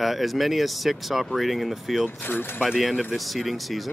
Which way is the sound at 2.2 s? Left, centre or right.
Left.